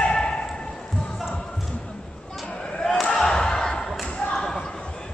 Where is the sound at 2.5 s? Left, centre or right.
Left; by 4.1 s centre.